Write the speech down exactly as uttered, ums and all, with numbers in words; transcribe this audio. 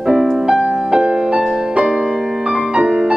(no speech)